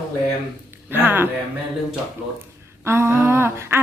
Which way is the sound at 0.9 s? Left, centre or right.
Right.